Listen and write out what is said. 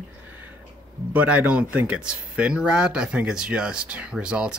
But I don't think it's fin rot. I think it's just results